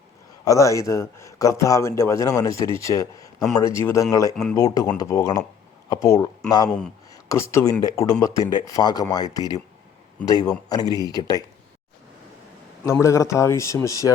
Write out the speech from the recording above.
അതായത് കർത്താവിന്റെ വചനമനുസരിച്ച് നമ്മുടെ ജീവിതങ്ങളെ മുൻപോട്ട് കൊണ്ടുപോകണം. അപ്പോൾ നാമും ക്രിസ്തുവിന്റെ കുടുംബത്തിന്റെ ഭാഗമായി തീരും. ദൈവം അനുഗ്രഹിക്കട്ടെ. നമ്മുടെ കർത്താവ് ഈശോ.